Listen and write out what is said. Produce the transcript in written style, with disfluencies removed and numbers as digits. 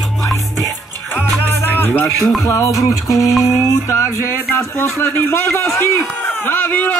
Iba šúchla obrúčku, takže jedna z posledných možností na výrobu.